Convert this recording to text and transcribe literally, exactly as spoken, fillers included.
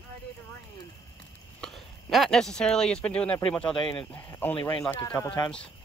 Ready to rain. Not necessarily. It's been doing that pretty much all day, and it only rained like a couple times.